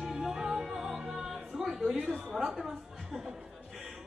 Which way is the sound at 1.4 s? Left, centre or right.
Centre.